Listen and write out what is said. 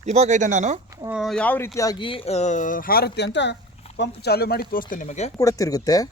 ಇವಾಗ ಇದನ್ನು ನಾನು ಯಾವ ರೀತಿಯಾಗಿ ಹಾರುತ್ತೆ ಅಂತ ಪಂಪ್ ಚಾಲು ಮಾಡಿ ತೋರಿಸ್ತೇನೆ ನಿಮಗೆ. ಕೂಡ ತಿರುಗುತ್ತೆ.